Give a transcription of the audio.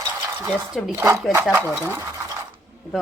Just இப்படி குலுக்கி வச்சா போதும். இப்போ.